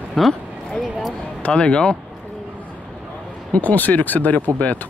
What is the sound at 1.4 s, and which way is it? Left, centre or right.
Speech, left.